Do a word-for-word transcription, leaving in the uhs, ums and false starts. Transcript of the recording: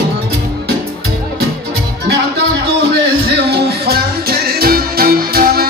Mi-a dat Dumnezeu un frate.